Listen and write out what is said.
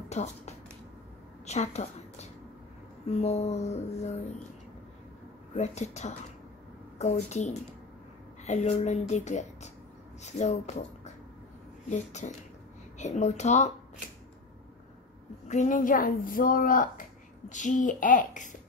Top, Chatot, Moline, Rattata, Goldeen, Alolan Diglett, Slowpoke, Litten, Hitmontop, Greninja and Zoroark GX.